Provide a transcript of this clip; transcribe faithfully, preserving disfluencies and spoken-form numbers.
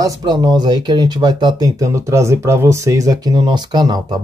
Traz para nós aí que a gente vai estar tentando trazer para vocês aqui no nosso canal, tá bom?